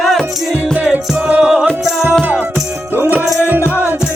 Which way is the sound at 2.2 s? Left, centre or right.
Right.